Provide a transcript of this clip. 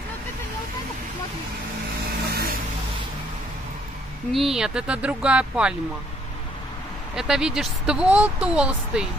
Нет, это другая пальма. Это, видишь, ствол толстый.